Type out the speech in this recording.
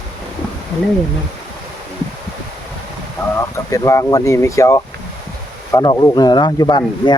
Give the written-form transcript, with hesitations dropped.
ก็เลยนั่น อ๋อก็เป็นว่างวันนี้มีเขียว ฝันออกลูกเนี่ยเนาะอยู่บ้านแม่